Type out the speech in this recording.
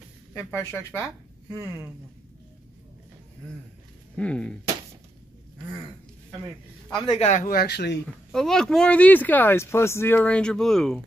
Empire Strikes Back? I mean, I'm the guy who actually... Oh, look, more of these guys, plus Zeo Ranger Blue.